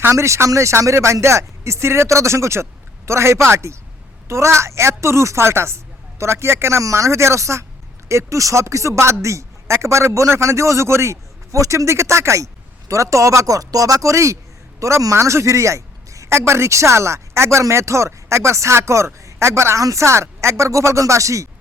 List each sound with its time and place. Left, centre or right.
0.1 s a woman's voice: right